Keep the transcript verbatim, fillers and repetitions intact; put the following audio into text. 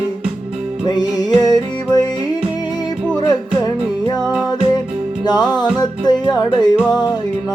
மெய்யறிவை நீ புறக்கணியாதே, ஞானத்தை அடைவாய்.